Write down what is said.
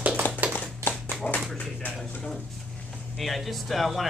Welcome. Appreciate that. Thanks for coming. Hey, I just want to.